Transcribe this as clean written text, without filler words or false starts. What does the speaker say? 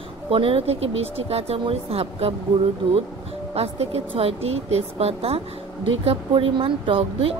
15 থেকে 20টি কাঁচামরিচ, half cup গুঁড়ো দুধ, 5 থেকে 6টি তেজপাতা, 2 কাপ পরিমাণ টক দই।